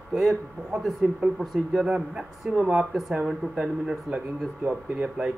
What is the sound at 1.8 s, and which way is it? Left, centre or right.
A man's voice, centre.